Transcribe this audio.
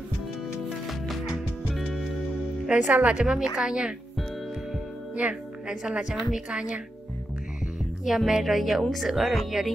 Lần sau là cho mami coi nha. Nha, lần sau là cho mami coi nha. Giờ mẹ rồi, giờ uống sữa rồi, giờ đi.